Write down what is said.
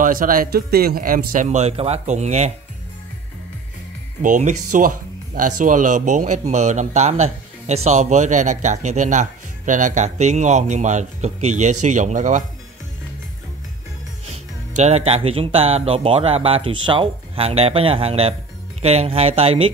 Rồi sau đây trước tiên em sẽ mời các bác cùng nghe bộ mic Shure, Shure L4SM58 đây. Để so với Renacard như thế nào. Renacard tiếng ngon nhưng mà cực kỳ dễ sử dụng đó các bác. Renacard thì chúng ta bỏ ra 3,6 triệu, hàng đẹp đó nha, hàng đẹp, keng hai tay mic.